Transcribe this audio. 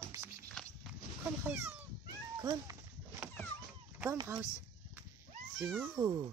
Komm raus. Komm. Komm raus. So.